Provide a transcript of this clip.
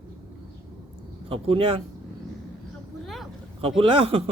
ขอบคุณยัง ขอบคุณแล้ว ขอบคุณแล้ว